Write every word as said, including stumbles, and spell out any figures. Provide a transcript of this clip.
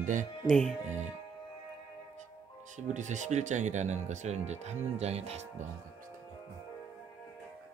네. 예, 히브리서 십일 장이라는 것을 이제 한 문장에 다 넣은 겁니다.